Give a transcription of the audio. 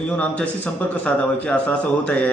येऊन आमच्याशी संपर्क साधावा की असं असं होत आहे.